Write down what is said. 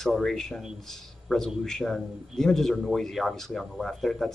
Accelerations, resolution. The images are noisy, obviously, on the left. That's